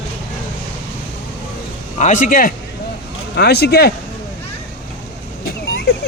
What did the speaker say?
ആഷിക്കേ, ആഷിക്കേ.